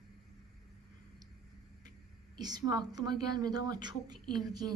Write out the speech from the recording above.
İsmi aklıma gelmedi ama çok ilginç.